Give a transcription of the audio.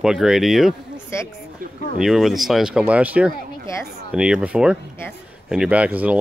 What grade are you? 6. And you were with the Science Club last year? Yes. And the year before? Yes. And you're back as an